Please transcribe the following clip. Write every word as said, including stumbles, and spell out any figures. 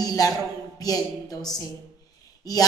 Rompiéndose. Y